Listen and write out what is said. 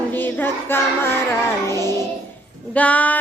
धक्का माराले.